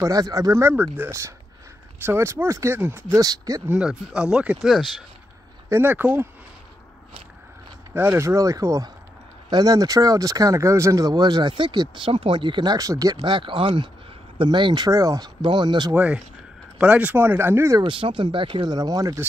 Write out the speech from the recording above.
but I remembered this. So it's worth getting a look at this. Isn't that cool? That is really cool. And then the trail just kind of goes into the woods, and I think at some point you can actually get back on the main trail going this way. But I knew there was something back here that I wanted to